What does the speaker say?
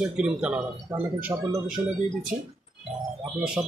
Cream colour হবে। তো আমি এখন শপের লোকেশনে দিয়ে দিচ্ছি। আর আপনার শপ।